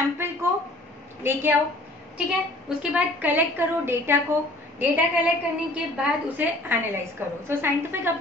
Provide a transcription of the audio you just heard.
Sample को लेके आओ, ठीक है। उसके बाद कलेक्ट करो डेटा को, डेटा कलेक्ट करने के बाद उसे एनालाइज करो। So scientific.